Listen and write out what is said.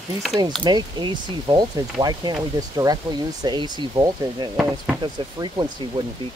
These things make AC voltage. Why can't we just directly use the AC voltage? And it's because the frequency wouldn't be